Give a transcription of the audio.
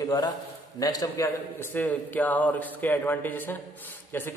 द्वारा। नेक्स्ट हम क्या इससे क्या और इसके एडवांटेजेस हैं, जैसे कि।